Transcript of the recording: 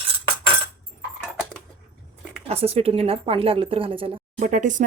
असंच फेटून घेणार, पाणी लागलं तर घालायचं. बटाटे.